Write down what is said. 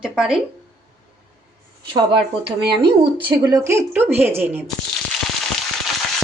পারেন। সবার প্রথমে আমি উচ্ছেগুলোকে একটু ভেজে নেব।